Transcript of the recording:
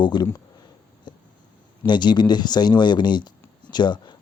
ഗോകുലും നജീബിന്റെ സൈനുവായി അഭിനയിച്ച.